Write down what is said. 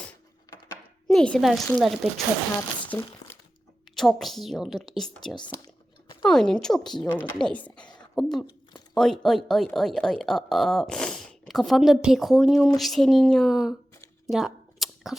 Neyse, ben şunları bir çöpe atayım. Çok iyi olur istiyorsan. Aynen, çok iyi olur. Neyse. Ay ay ay ay ay ay. Kafanda pek oynuyormuş senin ya. Ya.